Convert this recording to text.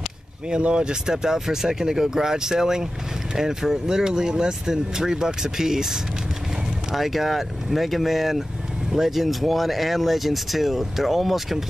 Me and Laura just stepped out for a second to go garage sailing, and for literally less than $3 a piece, I got Mega Man Legends 1 and Legends 2. They're almost complete.